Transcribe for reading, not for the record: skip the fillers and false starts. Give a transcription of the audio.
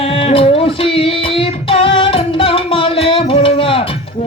ஊசி பாடந்த மலை முருகா.